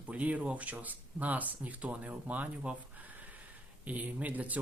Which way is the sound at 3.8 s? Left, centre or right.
Right.